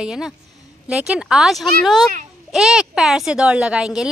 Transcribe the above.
है ना, लेकिन आज हम लोग एक पैर से दौड़ लगाएंगे।